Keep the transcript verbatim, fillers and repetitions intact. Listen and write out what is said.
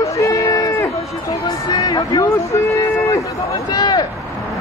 씨, 소건 씨, 소건 씨, 여기요, 소건 씨, 소건 씨, 소건 씨.